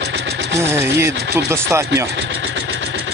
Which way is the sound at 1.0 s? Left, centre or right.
Centre.